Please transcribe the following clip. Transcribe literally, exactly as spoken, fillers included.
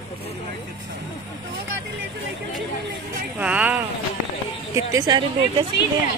वाह, कितने सारे लोटस खिले हैं।